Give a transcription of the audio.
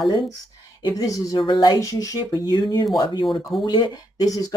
Balance. If this is a relationship, a union, whatever you want to call it, this is